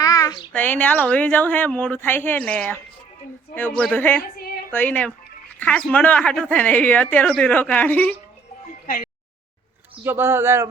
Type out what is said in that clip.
તો એને હાલો વહી જવું હે, મોડું થાય છે ને એવું બધું હે. તો એને ખાસ મળવા હાટું થાય ને એવી અત્યાર સુધી રોકાણી. જો બધો.